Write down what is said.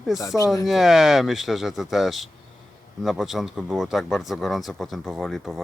Wiesz co, nie, myślę, że to też na początku było tak bardzo gorąco, potem powoli, powoli.